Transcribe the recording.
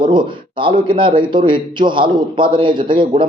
ಅವರು, ತಾಲೂಕಿನ ರೈತರು ಹೆಚ್ಚು ಹಾಲು ಉತ್ಪಾದನೆಯ ಜೊತೆಗೆ ಗುಣ.